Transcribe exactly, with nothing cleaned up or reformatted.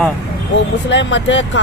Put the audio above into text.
ఓ ముసలాయమ్మ.